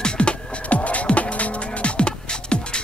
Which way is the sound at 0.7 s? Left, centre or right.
Left.